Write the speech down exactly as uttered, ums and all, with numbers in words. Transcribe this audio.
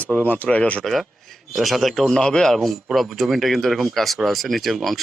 পড়বে মাত্র এগারোশো টাকা। এটার সাথে একটা ওড়না হবে এবং পুরো জমিনটা কিন্তু এরকম কাজ করা আছে, নিচের অংশ।